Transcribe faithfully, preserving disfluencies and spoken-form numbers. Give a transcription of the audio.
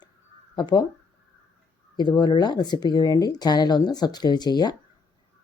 അപ്പോൾ ഇതുപോലുള്ള റെസിപ്പിക്ക് വേണ്ടി ചാനലൊന്ന് സബ്സ്ക്രൈബ് ചെയ്യുക.